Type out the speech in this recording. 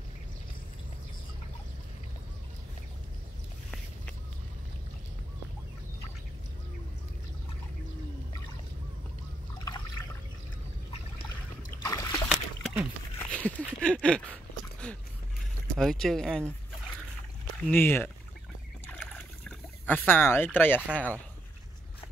ហើយជើងអញនេះអាសាលអីត្រីអាសាល។